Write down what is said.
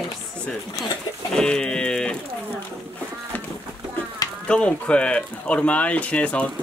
Sì. E comunque, ormai i cinesi sono